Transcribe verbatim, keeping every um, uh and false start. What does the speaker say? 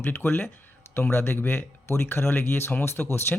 Complete করলে তোমরা দেখবে পরীক্ষার হলে গিয়ে সমস্ত কোশ্চেন।